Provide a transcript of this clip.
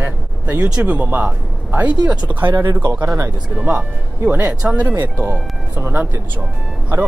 YouTube もまあ、ID はちょっと変えられるかわからないですけど、まあ、要はね、チャンネル名と、その、なんて言うんでしょう。あれは